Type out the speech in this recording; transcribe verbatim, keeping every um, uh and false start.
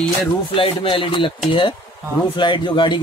ये roof light में L E D लगती है। हाँ। रूफ लाइट जो गाड़ी।